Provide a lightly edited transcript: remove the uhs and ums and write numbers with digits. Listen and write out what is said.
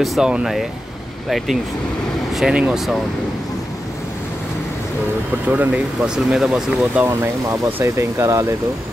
వస్తూ ఉన్నాయి, lighting shining వస్తూ ఉంది. సో ఇప్పుడు చూడండి, బస్సుల మీద బస్సులు పోతూ ఉన్నాయి. మా బస్సు అయితే ఇంకా రాలేదు.